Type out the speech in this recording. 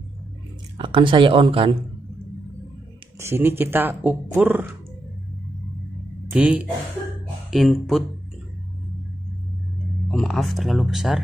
Akan saya on kan. Di sini kita ukur di input. Oh maaf, terlalu besar.